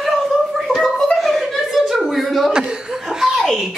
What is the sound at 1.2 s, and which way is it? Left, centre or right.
Chuckle, centre.